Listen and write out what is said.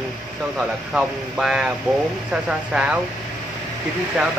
Số điện thoại là 034666 96.